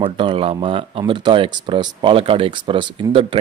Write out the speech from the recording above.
மட்டும் இல்லாமல் Amrita express, Palakkad express இந்த